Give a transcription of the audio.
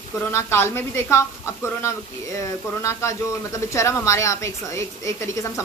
Corona काल में भी देखा, अब कोरोना का जो मतलब चरम हमारे यहाँ पे एक तरीके से हम।